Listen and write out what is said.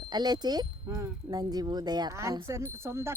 അല്ലേ ചേച്ചി? നഞ്ചി ഭൂതയാർ. സ്വന്തം.